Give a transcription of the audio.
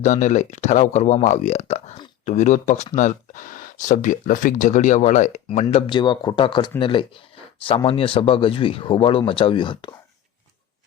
મુદ્દાને લઈ ઠરાવ કરવામાં આવ્યા હતા. તો વિરોધ પક્ષના સભ્ય રફીક ઝઘડિયાવાળાએ મંડપ જેવા ખોટા ખર્ચને લઈ સામાન્ય સભા ગજવી હોબાળો મચાવ્યો હતો.